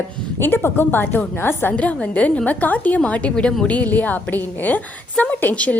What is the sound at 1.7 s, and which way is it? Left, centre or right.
A woman's voice, centre.